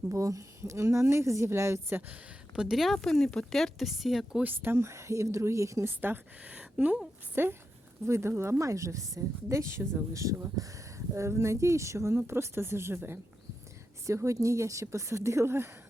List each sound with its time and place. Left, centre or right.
0.1 s speech: right
2.6 s a woman's voice: centre
4.4 s speech: right
7.4 s a woman's voice: right
14.1 s speech: right